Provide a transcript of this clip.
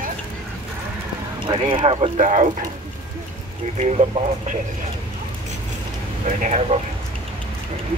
When you have a doubt, we build a mountain. When you have a